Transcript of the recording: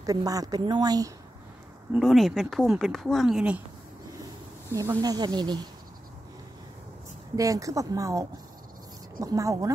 เป็นหมากเป็นหน่วย ดูนี่ เป็นพุ่มเป็นพวงอยู่นี่ นี่เบิ่งได้จ้ะนี่ นี่ แดงคือบักเมา บักเมาเนาะ